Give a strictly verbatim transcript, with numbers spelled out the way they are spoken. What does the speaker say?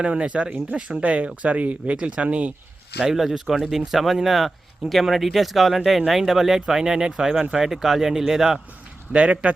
ఉన్నాయి sir. Interest ఉంటే ఒకసారి వెహికల్స్ అన్నీ లైవ్లో చూసుకోండి. దీనికి సంబంధించిన ఇంకేమైనా డీటెయిల్స్ కావాలంటే nine double eight five nine eight five one five eight call చేయండి, లేదా డైరెక్ట్.